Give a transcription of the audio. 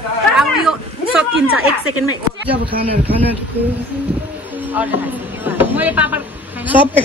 अब यो सकिन्छ एक सेकेन्डमै। अब खानाहरू खान आँटेको। मैले पापड। सबै।